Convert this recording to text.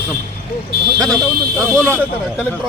बोला. कलेक्टर.